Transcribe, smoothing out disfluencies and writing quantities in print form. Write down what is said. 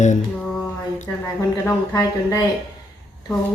น โดยจังไดเพิ่นก็น้องอุทัยจนได้โทร